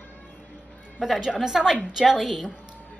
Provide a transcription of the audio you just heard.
But that, and it's not like jelly.